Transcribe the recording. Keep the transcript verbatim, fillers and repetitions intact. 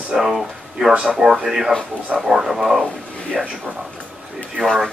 So you are supported, you have a full support of uh, Wikimedia Czech Republic. If you are